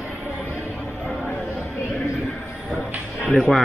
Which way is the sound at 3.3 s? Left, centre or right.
Centre.